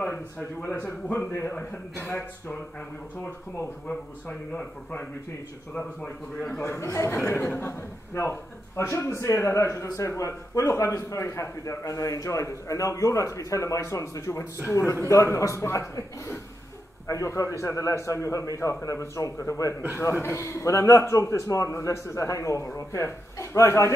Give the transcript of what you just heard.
Guidance had you? Well, I said one day I hadn't the maths done and we were told to come out whoever was signing on for primary teaching, so that was my career guidance. Now, I shouldn't say that, I should have said, well, look, I was very happy there and I enjoyed it. And now you're not to be telling my sons that you went to school and God knows what. And you're probably saying the last time you heard me talking I was drunk at a wedding. So, but I'm not drunk this morning unless there's a hangover, okay? Right, I